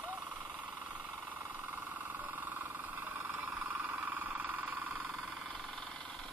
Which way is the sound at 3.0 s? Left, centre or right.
Right.